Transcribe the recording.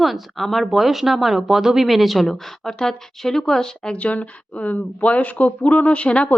আমার বয়স না মানো, পদবি মেনে চলো। অর্থাৎ সেলুকাস একজন বয়স্ক পুরনো সেনাপতি।